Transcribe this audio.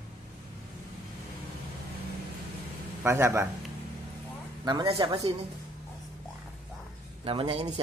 Pak siapa? Namanya siapa sih ini? Namanya ini siapa?